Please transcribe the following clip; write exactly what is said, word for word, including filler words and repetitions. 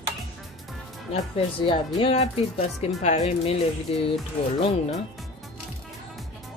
N ap fè ze a byen rapid paske m pa renmen lè videyo yo twò long nan.